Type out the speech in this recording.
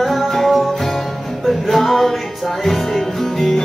ว มันร้าวด้วยใจสิ้นดี